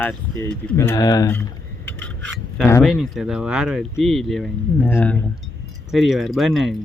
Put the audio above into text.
વાર છે હજુ કલાક. ચા બની છે તો વાર વાર પી લેવાની. ફરી વાર બનાવી.